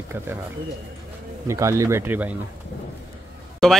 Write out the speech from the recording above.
दिक्कत है यार, निकाल ली बैटरी भाई ने। तो भाई।